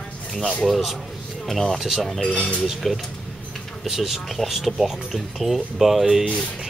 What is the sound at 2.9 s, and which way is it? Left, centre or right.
A man's voice, centre.